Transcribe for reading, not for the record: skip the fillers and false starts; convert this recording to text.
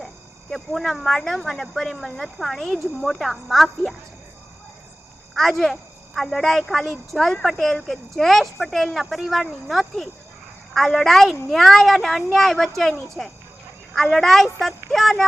કે પૂનમ માડમ અને પરિમલ નથવાણી જ મોટા માફિયા છે. આજે આ લડાઈ ખાલી જલ પટેલ કે જયેશ પટેલના પરિવારની નથી. આ લડાઈ ન્યાય અને અન્યાય વચ્ચેની છે. આ લડાઈ સત્ય અને